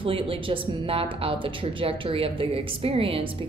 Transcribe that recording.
Completely just map out the trajectory of the experience.